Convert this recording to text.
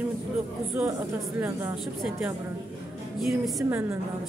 29-u atası ilə danışıb sentyabrın, 20-si mənlə danışıb.